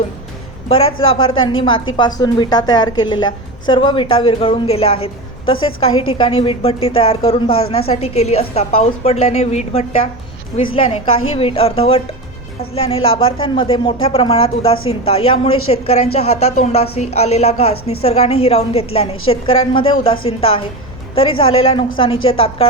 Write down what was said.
बऱ्याच लाभार्थ्यांनी मातीपासून विटा तयार केलेल्या सर्व विटा विरघळून गेल्या आहेत. तसेच काही ठिकाणी वीटभट्टी तयार करून भाजण्यासाठी केली असता पाऊस पडल्याने वीटभट्ट्या विझल्याने काही वीट अर्धवट भाजल्याने लाभार्थ्यांमध्ये मोठ्या प्रमाणात उदासीनता. यामुळे शेतकऱ्यांच्या हातातोंडाशी आलेला घास निसर्गाने हिरावून घेतल्याने शेतकऱ्यांमध्ये उदासीनता आहे. तरी झालेल्या नुकसानीचे तात्काळ.